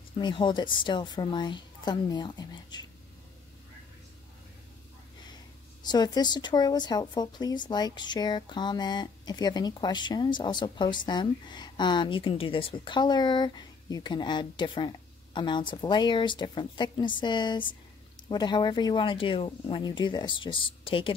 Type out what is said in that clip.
Let me hold it still for my thumbnail image. So if this tutorial was helpful, please like, share, comment. If you have any questions, also post them. You can do this with color. You can add different amounts of layers, different thicknesses, however you want to do when you do this. Just take it.